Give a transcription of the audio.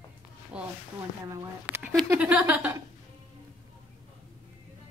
Well, the one time I went.